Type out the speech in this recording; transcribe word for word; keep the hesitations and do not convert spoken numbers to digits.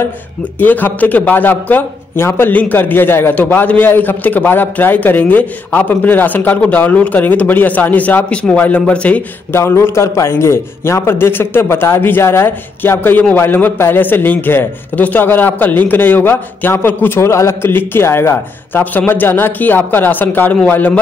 एक हफ्ते के बाद आपका यहाँ पर लिंक कर दिया जाएगा। तो बाद में एक हफ्ते के बाद आप ट्राई करेंगे, आप अपने राशन कार्ड को डाउनलोड करेंगे तो बड़ी आसानी से आप इस मोबाइल नंबर से ही डाउनलोड कर पाएंगे। यहाँ पर देख सकते हैं बताया भी जा रहा है कि आपका ये मोबाइल नंबर पहले से लिंक है। तो दोस्तों अगर आपका लिंक नहीं होगा तो यहाँ पर कुछ और अलग लिख के आएगा, तो आप समझ जाना कि आपका ration card mobile number.